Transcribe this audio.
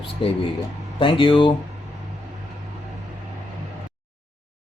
Subscribe ചെയ്യുക. Thank you.